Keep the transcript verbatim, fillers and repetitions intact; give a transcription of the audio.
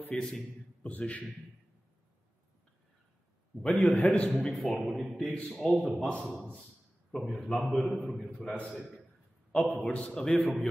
Facing position. When your head is moving forward, it takes all the muscles from your lumbar, from your thoracic, upwards, away from your